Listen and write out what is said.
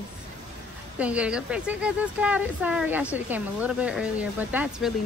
Couldn't get a good picture because it's crowded. Sorry, I should have came a little bit earlier, but that's really